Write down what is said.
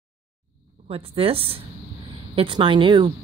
What's this? It's my new